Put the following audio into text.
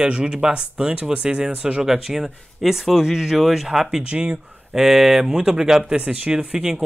Ajude bastante vocês aí na sua jogatina. Esse foi o vídeo de hoje, rapidinho. Muito obrigado por ter assistido. Fiquem com